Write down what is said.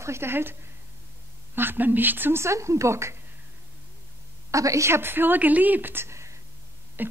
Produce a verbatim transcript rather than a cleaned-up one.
Aufrechterhält, macht man mich zum Sündenbock. Aber ich habe Phil geliebt.